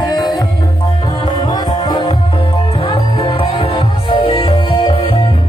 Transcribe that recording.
Eling lan waspada.